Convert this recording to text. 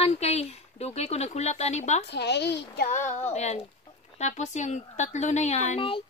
Kay dugay ko naghulat ani ba? Ayan. Tapos yung tatlo na yan.